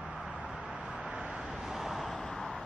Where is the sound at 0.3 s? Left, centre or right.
Right.